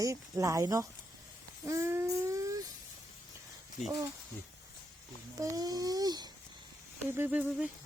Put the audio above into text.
หลายเนาะ นี่ โอ้ นี่ ไป ไป ไป ไป ไป